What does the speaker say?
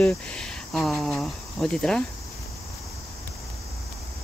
어디더라?